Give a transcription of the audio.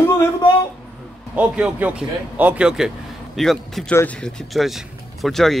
You don't have now? 오케이, 오케이, 오케이. 오케이, 오케이. 이건 팁 줘야지. 그래, 팁 줘야지. 솔직하게.